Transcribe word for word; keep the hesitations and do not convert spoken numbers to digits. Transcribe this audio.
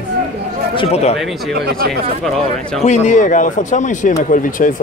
Si poteva. Beh, vinceva il Vicenza, però vinciamo. Quindi era, lo facciamo insieme quel Vicenza.